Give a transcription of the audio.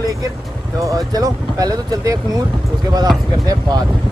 लेकर। तो चलो पहले तो चलते हैं अखनूर, उसके बाद आपसे करते हैं बात।